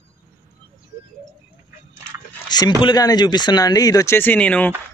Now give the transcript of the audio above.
సింపుల్గానే చూపిస్తున్నా అండి. ఇది వచ్చేసి నేను